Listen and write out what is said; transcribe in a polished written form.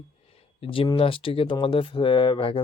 জিমন্যাস্টিকে তোমাদের ভ্যাকেন্সি।